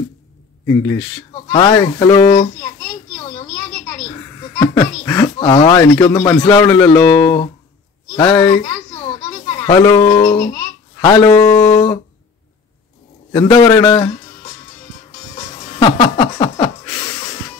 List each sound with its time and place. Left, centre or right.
0.7 s a man's voice: centre
4.1 s a man's voice: centre
13.3 s a man's voice: centre
15.3 s a sound: left